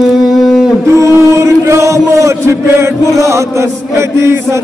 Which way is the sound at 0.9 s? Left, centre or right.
Right.